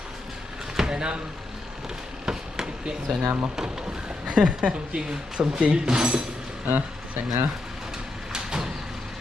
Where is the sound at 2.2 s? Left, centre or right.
Centre.